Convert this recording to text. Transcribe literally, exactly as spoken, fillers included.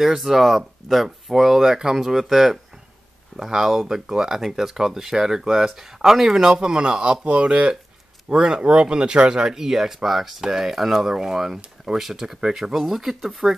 There's uh, the foil that comes with it. The hollow, the glass. I think that's called the shattered glass. I don't even know if I'm gonna upload it. We're gonna we're opening the Charizard E X box today. Another one. I wish I took a picture, but look at the frick.